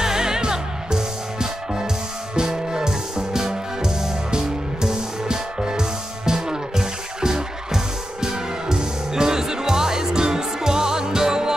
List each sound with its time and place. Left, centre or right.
0.0 s music: centre